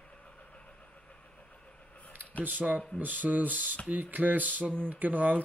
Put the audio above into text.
Det er så Mercedes E-klasse sådan generelt.